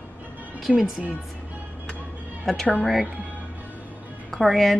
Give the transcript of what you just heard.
Cumin seeds, a turmeric, coriander.